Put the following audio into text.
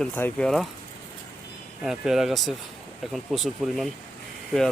থাই পেয়ারা, পেয়ারা গাছে এখন প্রচুর পরিমাণ পেয়ারা।